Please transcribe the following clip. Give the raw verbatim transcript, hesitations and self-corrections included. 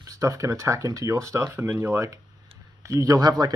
Stuff can attack into your stuff, and then you're like, you'll have like